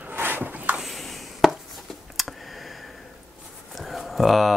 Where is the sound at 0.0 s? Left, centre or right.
Right.